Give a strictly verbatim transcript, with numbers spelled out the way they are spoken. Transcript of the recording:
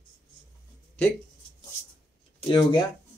ठीक, ये हो गया।